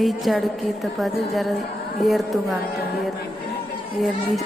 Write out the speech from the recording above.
चाड़ू कीता पजे जरा एर तुंगंतोम, एर।